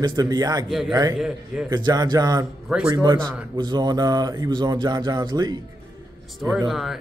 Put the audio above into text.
Mr. Miyagi, right? Yeah. Because John John pretty much was on, he was on John John's league. Storyline.